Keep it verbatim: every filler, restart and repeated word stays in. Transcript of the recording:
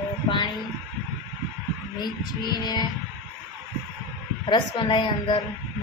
પાણી નીચવીને રસમલાઈ અંદર.